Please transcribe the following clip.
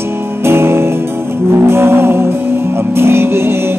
I'm giving.